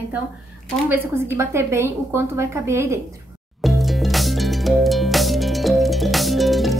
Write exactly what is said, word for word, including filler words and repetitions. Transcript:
Então, vamos ver se eu conseguir bater bem o quanto vai caber aí dentro.